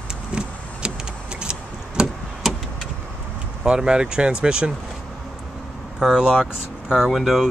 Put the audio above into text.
Automatic transmission, power locks, power windows.